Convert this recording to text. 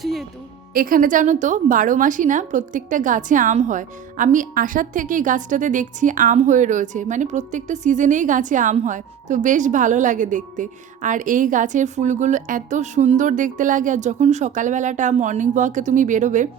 যেহেতু। এখানে জানো তো 12 মাসই না প্রত্যেকটা গাছে আম হয়। আমি আসার থেকেই গাছটাতে দেখছি আম হয়ে রয়েছে, মানে প্রত্যেকটা সিজনেই গাছে আম হয়, তো বেশ ভালো লাগে দেখতে। আর এই গাছের ফুলগুলো এত সুন্দর দেখতে লাগে। আর যখন সকালবেলাটা মর্নিং ওয়াকে তুমি বেরোবে,